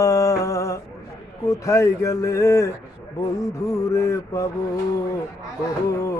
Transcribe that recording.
কোথায় গেলে বন্ধুরে পাবো? ও।